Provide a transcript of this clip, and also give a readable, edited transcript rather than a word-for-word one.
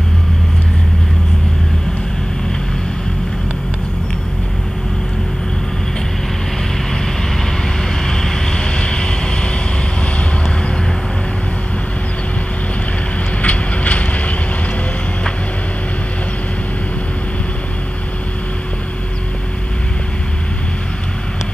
(no speech)